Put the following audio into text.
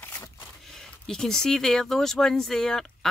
You can see there, those ones there